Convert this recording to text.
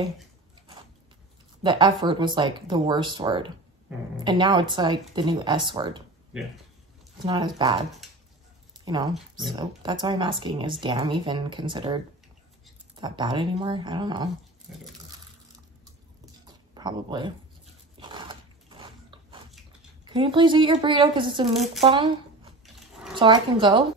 The F word was like the worst word. And now it's like the new S word. Yeah. It's not as bad, you know? Yeah. So that's why I'm asking, is damn even considered that bad anymore? I don't know. I don't know. Probably. Can you please eat your burrito because it's a mukbang so I can go?